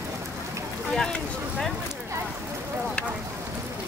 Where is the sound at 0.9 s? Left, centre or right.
Centre.